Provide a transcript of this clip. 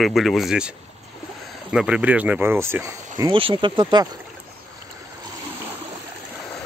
Были вот здесь, на прибрежной полосе. Ну, в общем, как-то так.